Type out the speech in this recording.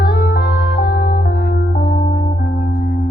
(no speech)